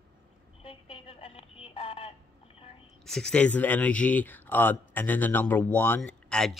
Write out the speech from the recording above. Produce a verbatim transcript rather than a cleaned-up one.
Six days of energy at, I'm sorry? Six Days of Energy, uh, and then the number one at